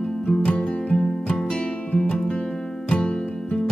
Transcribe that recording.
(no speech)